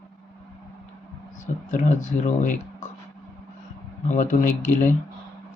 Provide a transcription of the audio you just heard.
1701, 9तून 1 गेले.